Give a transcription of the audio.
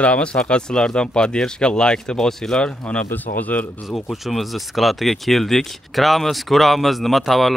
Faqat sizlardan поддержка, laykni bosinglar. Mana biz hozir biz o'quvchimizni skladiga keldik. Kiramiz, ko'ramiz nima tovarlar.